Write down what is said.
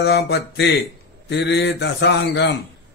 10 திரு தசாங்கம்.